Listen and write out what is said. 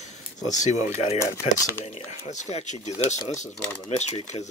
So let's see what we got here out of Pennsylvania. Let's actually do this one. This is more of a mystery because